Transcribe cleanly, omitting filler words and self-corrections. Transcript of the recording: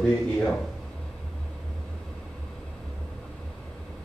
D E L.